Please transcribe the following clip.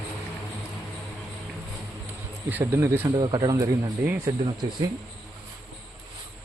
ఈ షెడ్ని రీసెంట్గా కట్టడం జరిగిందండి. షెడ్ని వచ్చేసి.